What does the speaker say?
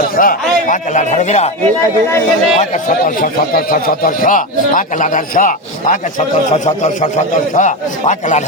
18 গিরা 1700 1700 1700 1800 1700 1700 1700।